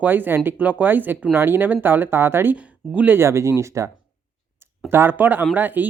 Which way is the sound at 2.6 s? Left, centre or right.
Right.